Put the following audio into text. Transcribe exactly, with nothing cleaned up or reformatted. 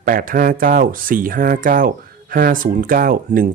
แปด ห้า เก้า สี่ ห้า เก้า ห้า ศูนย์ เก้า หนึ่ง